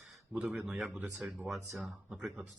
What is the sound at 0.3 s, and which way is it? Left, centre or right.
Speech, centre.